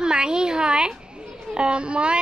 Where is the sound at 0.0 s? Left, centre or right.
Right.